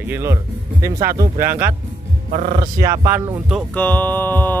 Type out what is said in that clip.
Iki lur, tim 1 berangkat persiapan untuk ke.